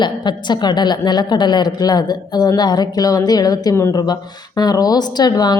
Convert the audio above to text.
பச்சை கடலை, நிலக்கடலை இருக்குல்ல, அது வந்து அரை கிலோ வந்து 73 ரூபா. நான் ரோஸ்டட் வாங்க.